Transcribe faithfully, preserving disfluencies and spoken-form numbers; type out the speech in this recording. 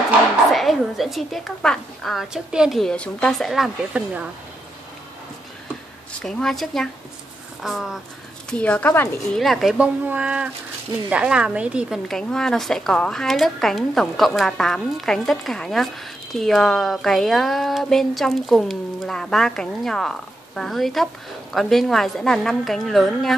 Thì mình sẽ hướng dẫn chi tiết các bạn. À, trước tiên thì chúng ta sẽ làm cái phần uh, cánh hoa trước nha. À, thì uh, các bạn để ý là cái bông hoa mình đã làm ấy thì phần cánh hoa nó sẽ có hai lớp cánh, tổng cộng là tám cánh tất cả nhá. Thì uh, cái uh, bên trong cùng là ba cánh nhỏ và hơi thấp, còn bên ngoài sẽ là năm cánh lớn nha.